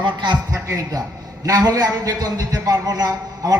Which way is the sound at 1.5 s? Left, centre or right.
Right.